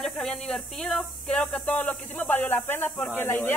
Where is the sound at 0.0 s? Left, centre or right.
Centre.